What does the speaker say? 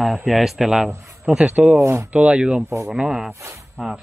Hacia este lado. Entonces todo ayudó un poco, ¿no? A